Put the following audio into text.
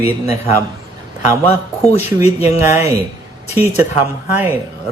วิตนะครับ ถามว่าคู่ชีวิตยังไงที่จะทำให้